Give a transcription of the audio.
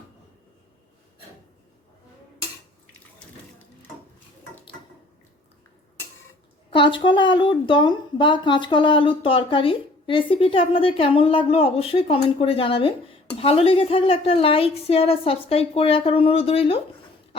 কাঁচকলা আলুর দম বা কাঁচকলা আলুর তরকারি রেসিপিটা আপনাদের কেমন লাগলো অবশ্যই কমেন্ট করে জানাবেন। ভালো লেগে থাকলে একটা লাইক, শেয়ার আর সাবস্ক্রাইব করে রাখার অনুরোধ রইল।